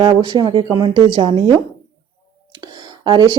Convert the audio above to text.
অবশ্যই আমাকে কমেন্টে জানিও। আর এসে